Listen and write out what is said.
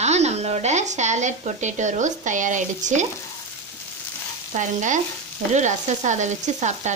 நம்மளோட shallot potato roast தயாராகிடுச்சு. பாருங்கள், ஒரு ரச சாதம் வச்சு சாப்பிட்டா.